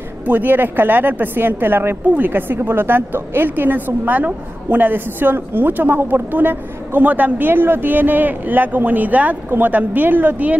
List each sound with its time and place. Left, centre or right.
0.3 s a woman's voice: right